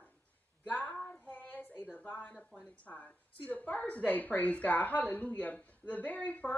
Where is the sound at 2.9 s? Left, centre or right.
Left.